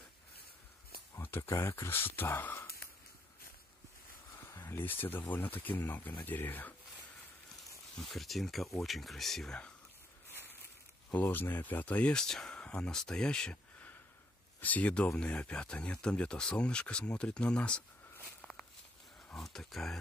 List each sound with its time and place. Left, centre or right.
1.2 s a sound: left
1.7 s speech: left
4.6 s speech: left
8.0 s speech: centre
11.2 s speech: left
12.1 s speech: centre
14.6 s speech: left
19.3 s speech: centre